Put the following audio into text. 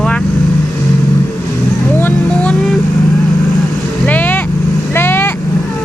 วะ มุนมุน เละเละ